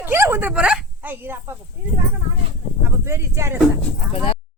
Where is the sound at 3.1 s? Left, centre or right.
Right.